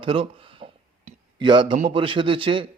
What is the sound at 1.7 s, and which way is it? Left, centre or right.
Speech, right.